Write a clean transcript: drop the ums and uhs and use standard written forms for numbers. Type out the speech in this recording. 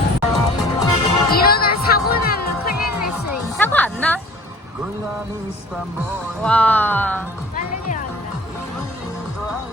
이러다 사고 나면 큰일 날 수 있어. 사고 안 나? 와. 빠르게 간다.